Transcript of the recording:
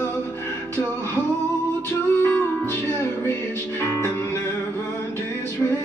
To hold, to cherish, and never disrespect.